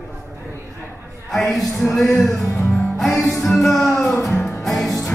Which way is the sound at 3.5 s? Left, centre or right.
Centre.